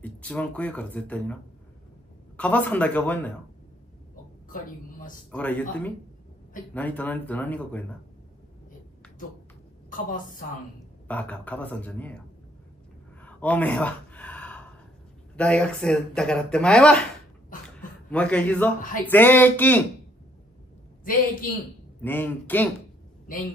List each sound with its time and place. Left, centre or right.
0.0 s speech: centre
4.5 s speech: left
5.3 s speech: centre
9.8 s a woman's voice: left
11.1 s speech: centre
13.2 s gasp: centre
15.3 s speech: centre
17.6 s a sound: centre
18.8 s speech: left
19.0 s a sound: centre
22.0 s a sound: centre